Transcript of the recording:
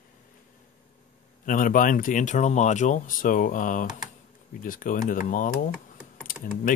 And I'm going to bind with the internal module, so we just go into the model and make